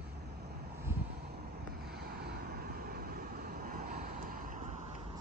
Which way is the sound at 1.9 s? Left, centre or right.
Right.